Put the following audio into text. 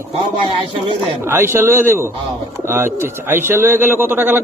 হ্যাঁ ভাই, আইসা লয়ে দেন। আইসা লয়ে দেবো। হ্যাঁ ভাই। আচ্ছা, আইসা লয়ে গেলে কত টাকা লাগবে?